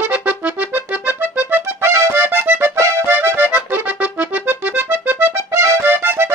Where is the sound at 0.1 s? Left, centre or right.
Right.